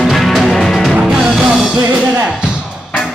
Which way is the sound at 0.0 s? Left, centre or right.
Centre.